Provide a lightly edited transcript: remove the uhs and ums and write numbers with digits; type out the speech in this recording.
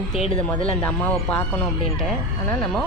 தேடுது முதல்ல அந்த அம்மாவை பார்க்கணும் அப்படின்ட்டு. ஆனால் நம்ம